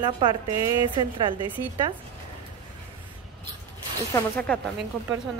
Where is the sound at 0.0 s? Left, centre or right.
Centre.